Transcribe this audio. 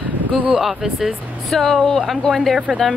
Google offices. So I'm going there for them.